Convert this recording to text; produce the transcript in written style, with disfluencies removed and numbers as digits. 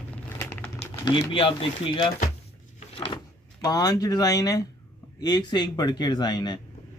ये भी आप देखिएगा, 5 डिज़ाइन है, एक से एक बढ़ के डिज़ाइन है।